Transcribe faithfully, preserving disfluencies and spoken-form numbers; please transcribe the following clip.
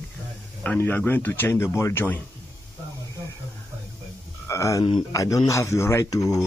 And we are going to change the ball joint. And I don't have the right to.